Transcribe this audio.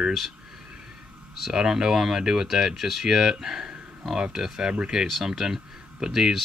So I don't know what I'm gonna do with that just yet. I'll have to fabricate something. But these